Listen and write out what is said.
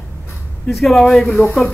इसके अलावा एक लोकल।